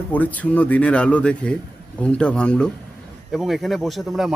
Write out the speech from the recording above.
পরিচ্ছন্ন দিনের আলো দেখে ঘুমটা ভাঙলো। এবং এখানে বসে তোমরা।